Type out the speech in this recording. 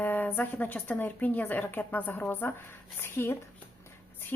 Західна частина Ірпінь є ракетна загроза. Схід.